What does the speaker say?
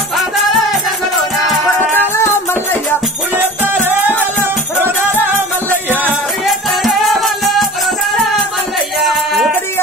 పర్వతాల మల్లయ్య. పర్వతాల మల్లయ్య. ఒకటి.